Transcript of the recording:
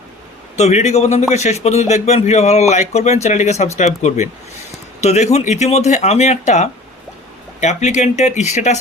তো ভিডিওটিকে প্রথম থেকে শেষ পর্যন্ত দেখবেন, ভিডিও ভালো লাইক করবেন, চ্যানেলটিকে সাবস্ক্রাইব করবেন। তো দেখুন, ইতিমধ্যে আমি একটা অ্যাপ্লিকেন্টের স্ট্যাটাস।